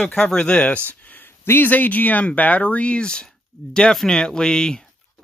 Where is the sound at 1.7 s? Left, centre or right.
Left.